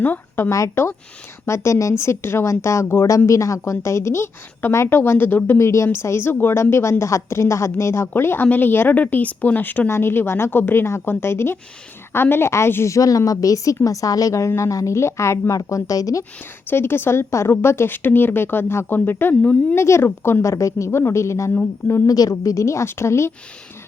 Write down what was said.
Tomato ಮತ್ತು ನೆನೆಸಿಟ್ಟಿರುವಂಥ ಗೋಡಂಬಿನ ಹಾಕ್ಕೊತಾ ಇದ್ದೀನಿ. ಟೊಮ್ಯಾಟೊ ಒಂದು ದೊಡ್ಡ ಮೀಡಿಯಮ್ ಸೈಜು, ಗೋಡಂಬಿ ಒಂದು 10ರಿಂದ 15 ಹಾಕ್ಕೊಳ್ಳಿ. ಆಮೇಲೆ 2 ಟೀ ಸ್ಪೂನಷ್ಟು ನಾನಿಲ್ಲಿ ಒಣ ಕೊಬ್ಬರಿನ ಹಾಕ್ಕೊತಾ ಇದ್ದೀನಿ. ಆಮೇಲೆ ಆ್ಯಸ್ ಯೂಶ್ವಲ್ ನಮ್ಮ ಬೇಸಿಕ್ ಮಸಾಲೆಗಳನ್ನ ನಾನಿಲ್ಲಿ ಆ್ಯಡ್ ಮಾಡ್ಕೊತಾ ಇದ್ದೀನಿ. ಸೊ ಇದಕ್ಕೆ ಸ್ವಲ್ಪ ರುಬ್ಬಕ್ಕೆ ಎಷ್ಟು ನೀರು ಬೇಕೋ ಅದನ್ನ ಹಾಕ್ಕೊಂಡ್ಬಿಟ್ಟು ನುಣ್ಣಗೆ ರುಬ್ಕೊಂಡು ಬರ್ಬೇಕು ನೀವು. ನೋಡಿ, ಇಲ್ಲಿ ನಾನು ನುಣ್ಣಗೆ ರುಬ್ಬಿದ್ದೀನಿ. ಅಷ್ಟರಲ್ಲಿ.